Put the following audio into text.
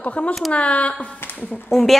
Cogemos un.